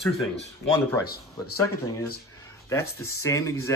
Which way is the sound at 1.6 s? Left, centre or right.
Centre.